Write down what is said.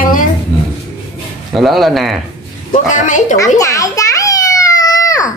Nó lớn lên nè. Cô ca mấy tuổi?